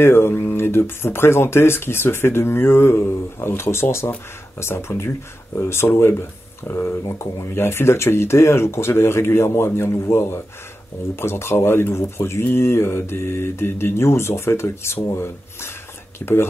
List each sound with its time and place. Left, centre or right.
0.0 s speech: left